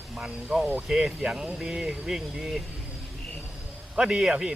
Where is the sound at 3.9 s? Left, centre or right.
Centre.